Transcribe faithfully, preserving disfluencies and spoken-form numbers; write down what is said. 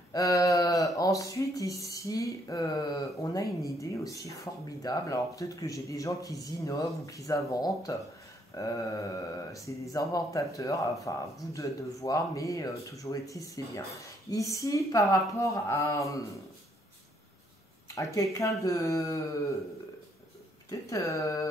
Euh, ensuite, ici, euh, on a une idée aussi formidable. Alors, peut-être que j'ai des gens qui innovent ou qui inventent. Euh, c'est des inventateurs, enfin, à vous de, de voir, mais euh, toujours est-il, c'est bien. Ici, par rapport à, à quelqu'un de... Peut-être... Euh,